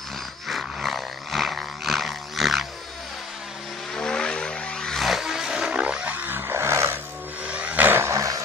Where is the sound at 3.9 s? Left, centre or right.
Centre.